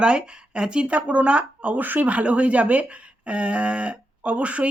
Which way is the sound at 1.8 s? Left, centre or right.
Right.